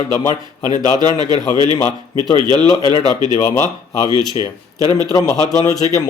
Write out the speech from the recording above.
દમણ અને દાદરા નગર હવેલીમાં મિત્રો, યલો એલર્ટ આપી દેવામાં આવ્યું છે. ત્યારે મિત્રો, મહત્વનું છે કે